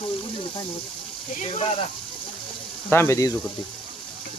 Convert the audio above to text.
तांबे दे इजू करते.